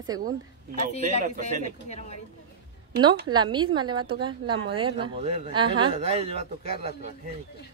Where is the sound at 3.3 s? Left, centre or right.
Centre.